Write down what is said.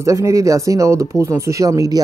Definitely they are seeing all the posts on social media.